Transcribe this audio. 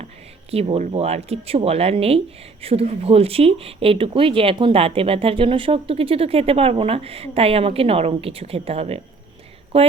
কি বলবো আর কিচ্ছু বলার নেই, শুধু বলছি এইটুকুই যে এখন দাঁতে ব্যথার জন্য শক্ত কিছু তো খেতে পারবো না, তাই আমাকে নরম কিছু খেতে হবে।